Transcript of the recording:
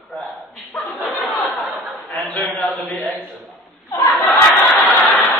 Crab and turned out to be eczema.